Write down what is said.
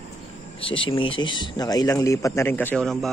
Kasi si Mrs. Nakailang lipat na rin kasi ako ng bahay.